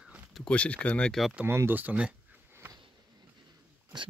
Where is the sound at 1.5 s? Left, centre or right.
Right.